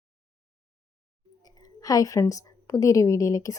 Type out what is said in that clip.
Hi friends, പുതിയൊരു വീഡിയോയിലേക്ക്.